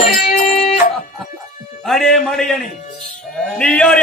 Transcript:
அடே மடையனே, நீ யார்?